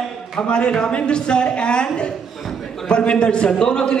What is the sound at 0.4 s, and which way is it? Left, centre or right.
A woman's voice, left.